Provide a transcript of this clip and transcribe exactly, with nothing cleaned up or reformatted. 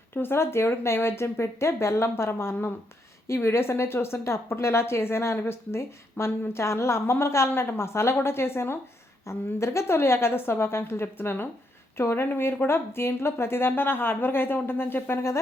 చూసారా, దేవుడికి నైవేద్యం పెట్టే బెల్లం పరమాన్నం. ఈ వీడియోస్ అనేవి చూస్తుంటే అప్పట్లో ఇలా చేసానా అనిపిస్తుంది. మన ఛానల్ అమ్మమ్మల కాలం నాటి మసాలా కూడా చేశాను. అందరికీ తొలి ఏకాదశి శుభాకాంక్షలు చెప్తున్నాను. చూడండి మీరు కూడా, దీంట్లో ప్రతి దాంట్లో నా హార్డ్ వర్క్ అయితే ఉంటుందని చెప్పాను కదా.